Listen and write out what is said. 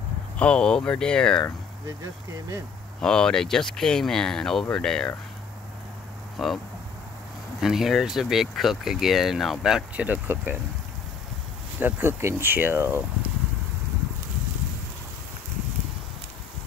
Oh, over there. They just came in. Oh, they just came in over there. Oh, and here's the big cook again. Now back to the cooking. The cooking show.